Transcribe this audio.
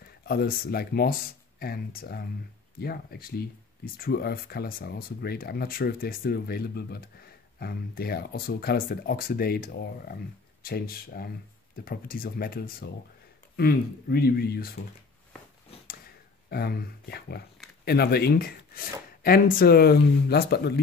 Others like moss, and yeah, actually these True Earth colors are also great. I'm not sure if they're still available, but they are also colors that oxidate or change the properties of metal. So really, really useful. Yeah, well, another ink. And last but not least,